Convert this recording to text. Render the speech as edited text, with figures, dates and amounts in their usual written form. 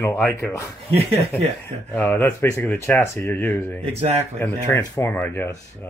Eico. Yeah. That's basically the chassis you're using. Exactly. And the transformer, I guess.